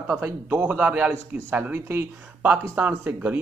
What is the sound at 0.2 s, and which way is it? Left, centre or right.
Speech, right.